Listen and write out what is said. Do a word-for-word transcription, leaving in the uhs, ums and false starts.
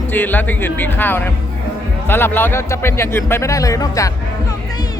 จีนและที่อื่นมีข้าวนะครับ สำหรับเราจะจะเป็นอย่างอื่นไปไม่ได้เลยนอกจาก ขนมจี